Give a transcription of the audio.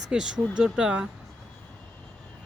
আজকে সূর্যটা।